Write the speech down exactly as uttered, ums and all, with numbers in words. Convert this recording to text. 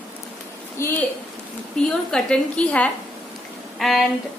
ये pure cotton की है एंड।